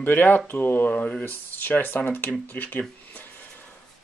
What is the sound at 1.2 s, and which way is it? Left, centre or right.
Speech, left.